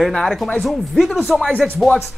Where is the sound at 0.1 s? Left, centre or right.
Centre.